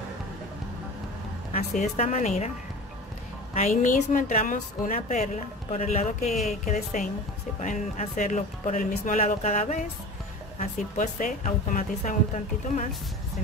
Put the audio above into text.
Así de esta manera. Ahí mismo entramos una perla por el lado que deseen. Si pueden hacerlo por el mismo lado cada vez. Así pues se automatizan un tantito más.